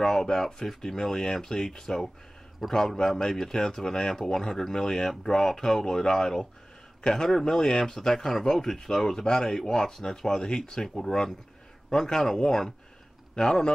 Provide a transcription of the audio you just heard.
Draw about 50 milliamps each, so we're talking about maybe a tenth of an amp, a 100 milliamp draw total at idle. Okay, 100 milliamps at that kind of voltage, though, is about 8 watts, and that's why the heatsink would run kind of warm. Now, I don't know.